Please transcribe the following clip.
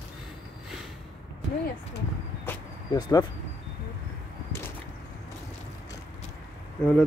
No jest lew. Jest lew? Ale